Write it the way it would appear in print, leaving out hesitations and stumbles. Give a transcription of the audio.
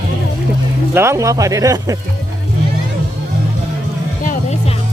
ระวังหัวข่อยเด้อ เจ้าได้สาม